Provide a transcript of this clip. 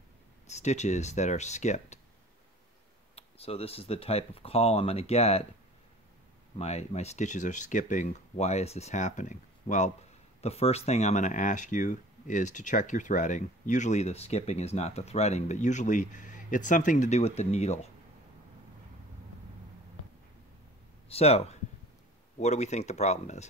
Stitches that are skipped. So this is the type of call I'm going to get. My stitches are skipping. Why is this happening? Well, the first thing I'm going to ask you is to check your threading. Usually the skipping is not the threading, but usually it's something to do with the needle. So, what do we think the problem is?